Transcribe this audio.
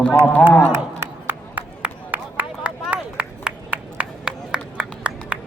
พ่อภาพ